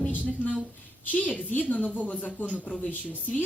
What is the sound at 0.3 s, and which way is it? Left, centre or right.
A woman's voice, left.